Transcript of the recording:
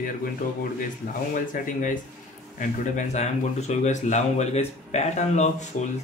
We are going to talk about guys Lava Mobile setting guys, and today friends I am going to show you guys Lava Mobile guys pattern lock full.